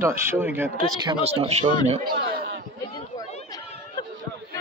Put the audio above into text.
Not showing it. This camera's not showing it. It didn't work.